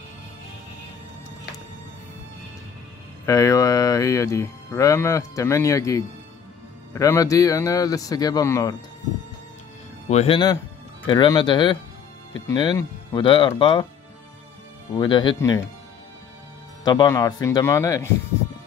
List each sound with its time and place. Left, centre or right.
3.3 s speech: centre
10.0 s speech: left
15.0 s speech: centre
16.8 s speech: centre